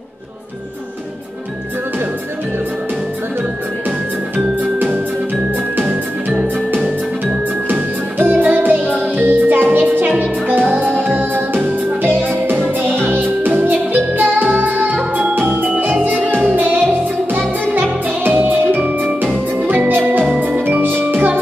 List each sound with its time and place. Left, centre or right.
4.7 s music: right
7.6 s music: right